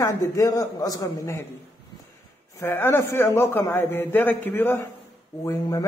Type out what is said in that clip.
عند الدايرة الأصغر منها دي. فأنا في علاقة معايا بين الدايرة الكبيرة والمماس.